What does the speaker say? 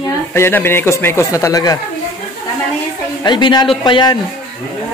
Ayan na, binekos-mekos na talaga. Tama na yan sa inyo. Ay, binalot pa yan.